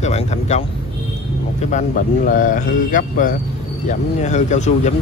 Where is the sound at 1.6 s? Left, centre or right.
Left.